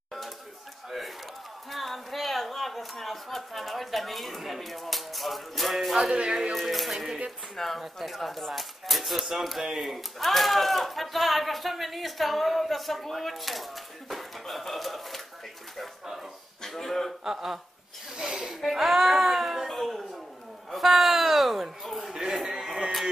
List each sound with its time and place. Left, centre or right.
0.8 s a sound: centre
1.7 s speech: centre
7.5 s speech: centre
9.7 s speech: centre
9.9 s speech: centre
16.6 s speech: centre
17.2 s speech: centre
18.1 s snort: centre
18.6 s a sound: centre
19.7 s a sound: centre
20.7 s a man's voice: centre